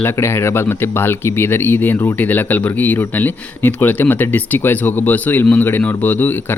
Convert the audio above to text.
ಎಲ್ಲ ಕಡೆ ಹೈದರಾಬಾದ್ ಮತ್ತು ಭಾಲ್ಕಿ, ಬೀದರ್ ಇದೇನು ರೂಟ್ ಇದೆಲ್ಲ ಕಲಬುರಗಿ ಈ ರೂಟ್ನಲ್ಲಿ ನಿಂತ್ಕೊಳ್ಳುತ್ತೆ. ಮತ್ತು ಡಿಸ್ಟಿಕ್ ವೈಸ್ ಹೋಗೋ ಬಸ್ಸು ಇಲ್ಲಿ ಮುಂದ್ಗಡೆ ನೋಡ್ಬೋದು.